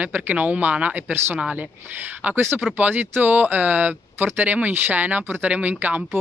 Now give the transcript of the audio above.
Perché no, umana e personale. A questo proposito porteremo in scena, porteremo in campo